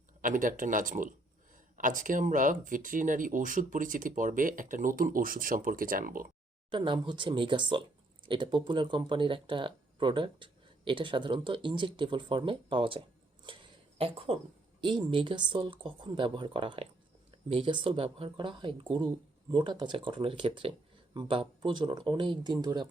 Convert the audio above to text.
আমি ডাক্তার নাজমুল। আজকে আমরা ভেটেরিনারি ঔষধ পরিচিতি পর্বে একটা নতুন ওষুধ সম্পর্কে জানব। এটার নাম হচ্ছে মেগাসল। এটা পপুলার কোম্পানির একটা প্রোডাক্ট। এটা সাধারণত ইনজেক্টেবল ফর্মে পাওয়া যায়। এখন এই মেগাসল কখন ব্যবহার করা হয়? মেগাসল ব্যবহার করা হয় গরু মোটা তাজাকরণের ক্ষেত্রে বা প্রজনন অনেক দিন ধরে।